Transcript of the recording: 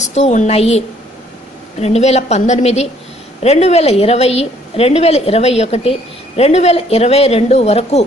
ఉన్నాయి. 2019, 2020, 2021, 2022 వరకు.